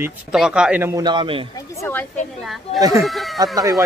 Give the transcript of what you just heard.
Ito, kakain na muna kami. Thank you sa wifi nila. At naki